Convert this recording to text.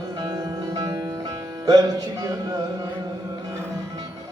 Belki gelen.